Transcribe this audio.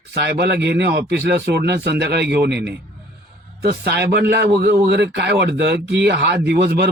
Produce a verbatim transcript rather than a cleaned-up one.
साहेबाला घेणे, ऑफिसला सोडणं, संध्याकाळी घेऊन येणे. तर साहेबांना वग- वगैरे काय वाटतं की हा दिवसभर.